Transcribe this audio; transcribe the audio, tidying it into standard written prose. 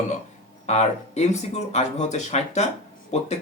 আর MCQ আসবে হচ্ছে 60টা, প্রত্যেক।